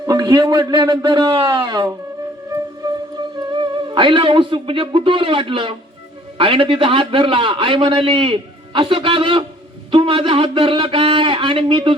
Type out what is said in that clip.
मग हे म्हटल्यानंतर आईला उत्सुक म्हणजे कुतूहल वाटलं. आईनं तिचा हात धरला. आई म्हणाली, असं का ग, तू माझा हात धरला काय आणि मी तुझा?